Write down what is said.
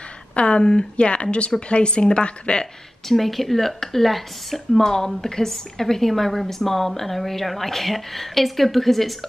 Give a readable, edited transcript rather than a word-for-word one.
Yeah, and just replacing the back of it to make it look less marm, because everything in my room is marm and I really don't like it. It's good because it's